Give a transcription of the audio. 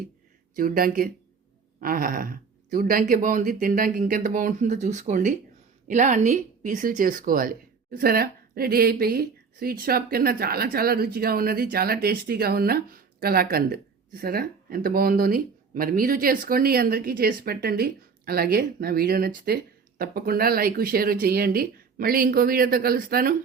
చూడ్డానికి ఆహా, చూడ్డానికే బాగుంది, తినడానికి ఇంకెంత బాగుంటుందో చూసుకోండి. ఇలా అన్నీ పీసులు చేసుకోవాలి. చూసారా, రెడీ అయిపోయి స్వీట్ షాప్ కన్నా చాలా చాలా రుచిగా ఉన్నది, చాలా టేస్టీగా ఉన్న కలాకండ్. చూసారా ఎంత బాగుందోని. మరి మీరు చేసుకోండి, అందరికీ చేసి పెట్టండి. అలాగే నా వీడియో నచ్చితే తప్పకుండా లైక్, షేర్ చేయండి. మళ్ళీ ఇంకో వీడియోతో కలుస్తాను.